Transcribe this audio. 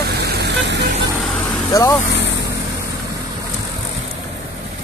चलाओ।